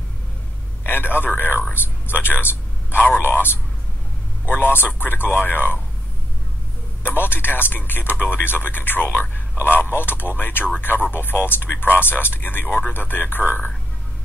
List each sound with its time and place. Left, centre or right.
0.8 s a sound: left
1.7 s speech: left
7.1 s speech: left
12.6 s speech: left
12.9 s speech: left